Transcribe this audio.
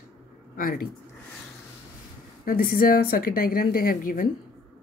RD. Now this is a circuit diagram they have given.